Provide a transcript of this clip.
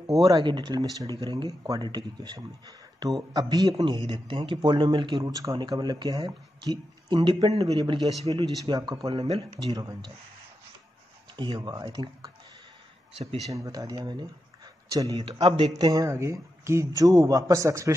और आगे डिटेल में स्टडी करेंगे क्वाड्रेटिक इक्वेशन में। तो अभी अपन यही देखते हैं कि पॉलिनोमियल के रूट्स का होने का मतलब क्या है कि इंडिपेंडेंट वेरिएबल की ऐसी वैल्यू जिस पे आपका पॉलिनोमियल जीरो बन जाए। ये हुआ, I think sufficient बता दिया मैंने। चलिए तो अब देखते हैं आगे कि जो वापस एक्सप्रेशन।